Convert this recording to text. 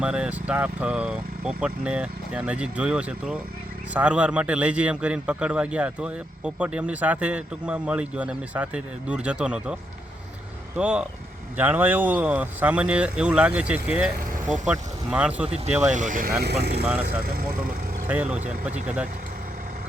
અમારે સ્ટાફ પોપટને ત્યાં નજીક જોયો છે તો સારવાર માટે લઈ જઈએ એમ કરીને પકડવા ગયા તો એ પોપટ એમની સાથે ટૂંકમાં મળી ગયો અને એમની સાથે દૂર જતો નહોતો. તો જાણવા એવું સામાન્ય એવું લાગે છે કે પોપટ માણસોથી ટેવાયેલો છે, નાનપણથી માણસ સાથે મોટો થયેલો છે અને પછી કદાચ.